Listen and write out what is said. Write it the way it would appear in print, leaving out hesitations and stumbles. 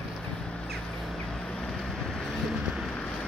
(no speech)